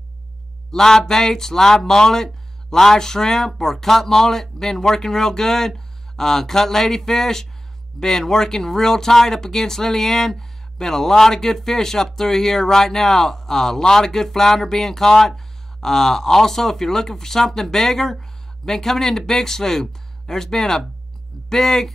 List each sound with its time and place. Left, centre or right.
0.7 s speech: centre